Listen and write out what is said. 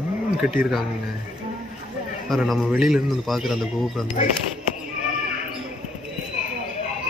கட்டியிருக்காங்கங்க. பாரு, நம்ம வெளியிலேருந்து வந்து பார்க்குற அந்த கோபுரம் தான்.